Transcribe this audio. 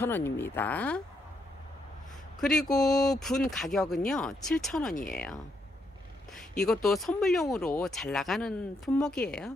5,000원입니다. 그리고 분 가격은요 7,000원이에요. 이것도 선물용으로 잘 나가는 품목이에요.